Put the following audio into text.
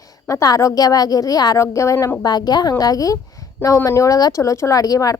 ಮತ್ತು ಆರೋಗ್ಯವಾಗಿರ್ರಿ, ಆರೋಗ್ಯವೇ ನಮ್ಗೆ ಭಾಗ್ಯ. ಹಾಗಾಗಿ ನಾವು ಮನೆಯೊಳಗೆ ಚಲೋ ಚಲೋ ಅಡುಗೆ.